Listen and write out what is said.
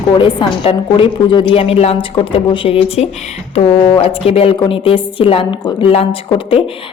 করে স্নান টান করে পুজো দিয়ে আমি লাঞ্চ করতে বসে গেছি। তো আজকে ব্যালকনিতে এসেছি লাঞ্চ করতে।